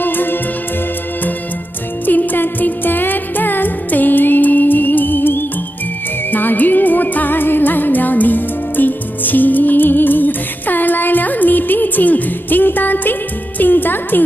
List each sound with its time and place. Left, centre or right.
0.0 s music: left
2.0 s music: left